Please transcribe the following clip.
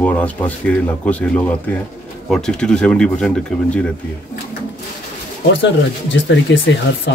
और आसपास के इलाकों से लोग आते हैं और 60 to 70% occupancy रहती है। और सर, जिस तरीके से हर साल।